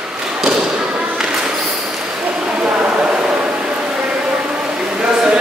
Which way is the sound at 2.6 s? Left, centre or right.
Right.